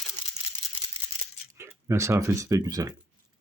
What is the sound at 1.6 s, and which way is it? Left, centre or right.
Speech, centre.